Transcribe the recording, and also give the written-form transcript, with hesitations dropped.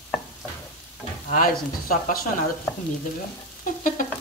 Ai, gente, eu sou apaixonada por comida, viu?